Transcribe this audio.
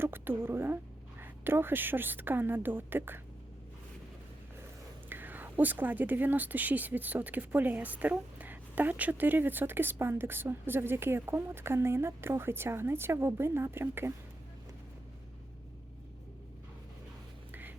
Структурою, трохи шорстка на дотик. У складі 96% поліестеру та 4% спандексу, завдяки якому тканина трохи тягнеться в оби напрямки.